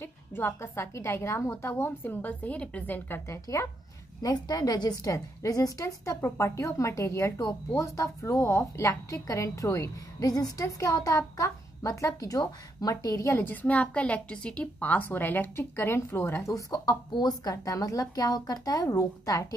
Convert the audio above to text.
जो आपका circuit diagram होता है वो हम सिंबल से ही रिप्रेजेंट करते हैं, ठीक है। नेक्स्ट है resistance. Resistance is the property of material to oppose the flow of electric current through it. Resistance क्या होता है आपका, मतलब कि जो मटेरियल है जिसमें आपका इलेक्ट्रिसिटी पास हो रहा है, electric current flow हो रहा है, तो उसको अपोज करता है, मतलब क्या करता है, रोकता है, ठीक।